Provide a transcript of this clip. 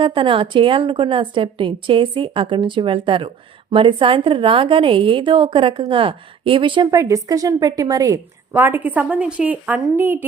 తన చేయాలనుకున్న స్టెప్ని చేసి అక్కడి నుంచి వెళ్తారు. మరి సాయంత్రం రాగానే ఏదో ఒక రకంగా ఈ విషయంపై డిస్కషన్ పెట్టి మరి వాటికి సంబంధించి అన్ని.